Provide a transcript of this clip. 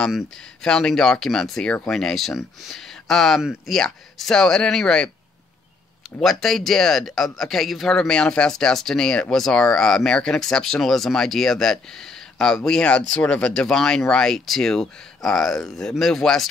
Founding documents, the Iroquois Nation. Yeah, so at any rate, what they did, okay, you've heard of Manifest Destiny, and it was our American exceptionalism idea that we had sort of a divine right to move west.